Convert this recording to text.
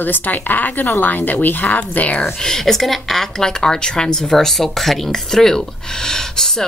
This diagonal line that we have there is going to act like our transversal cutting through. So